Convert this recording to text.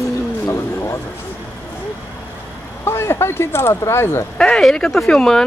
Falando de rosas. Olha quem tá lá atrás, velho. É ele que eu tô filmando.